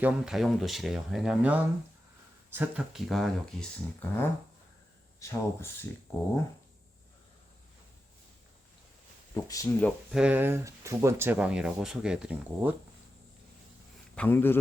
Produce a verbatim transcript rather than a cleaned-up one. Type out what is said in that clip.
겸 다용도실이에요. 왜냐면 세탁기가 여기 있으니까. 샤워부스 있고 욕실 옆에 두 번째 방이라고 소개해드린 곳. 방들은.